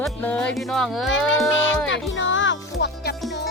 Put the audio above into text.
ดเลยพี่น้องเอ้ ไม่แมง ย จ้ะพี่น้องปวกจ้ะพี่น้